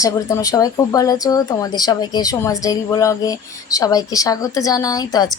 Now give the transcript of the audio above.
আশা করি তোমরা সবাই খুব ভালো আছো। তোমাদের সবাইকে সমাজ ডেইলি ব্লগে সবাইকে স্বাগত জানাই। তো আজকে